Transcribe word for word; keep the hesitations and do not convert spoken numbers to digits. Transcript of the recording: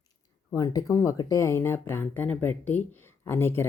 వంటకం ఒకటే అయినా ప్రాంతాన్ని బట్టి అనేక.